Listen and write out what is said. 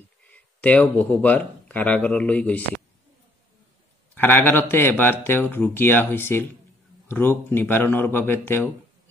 তেওঁ বহুবাৰ কাৰাগাৰলৈ গৈছিল। কাৰাগাৰতে এবাৰ তেওঁ ৰুগীয়া হৈছিল। ৰোগ নিবাৰণৰ বাবে তেওঁ।